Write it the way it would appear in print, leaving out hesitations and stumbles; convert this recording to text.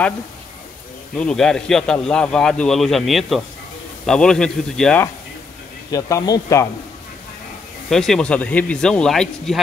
No lugar aqui, ó, tá lavado o alojamento, ó. Lavou o alojamento do filtro de ar, já tá montado. Então é isso aí, moçada, revisão light de.